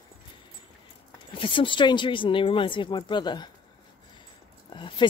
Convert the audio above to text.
For some strange reason, he reminds me of my brother.